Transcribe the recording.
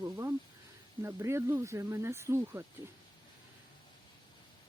Вам набридло вже мене слухати.